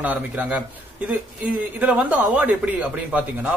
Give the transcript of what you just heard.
ஆரம்பிக்கிறாங்க. இதுல வந்து அவார்டு எப்படி அப்படின்னு பாத்தீங்கன்னா,